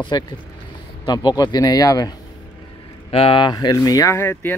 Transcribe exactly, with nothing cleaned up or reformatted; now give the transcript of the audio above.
Sé que tampoco tiene llave. Uh, el millaje tiene.